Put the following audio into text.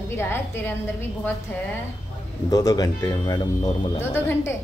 भी रहा है, तेरे अंदर भी बहुत है। 2-2 घंटे मैडम नॉर्मल है। 2-2 घंटे।